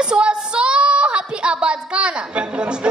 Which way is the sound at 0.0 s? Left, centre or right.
Right.